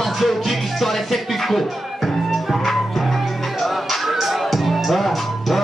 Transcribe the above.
Fazer o de história, cê ficou.